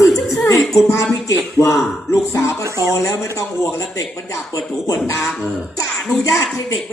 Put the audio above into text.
เจ้าค่ะ นี่คุณพาพิจิตร ว่า ลูกสาวก็โตแล้วไม่ต้องห่วงแล้วเด็กมันอยากเปิดหูเปิดตา เออ ก็อนุญาตให้เด็ก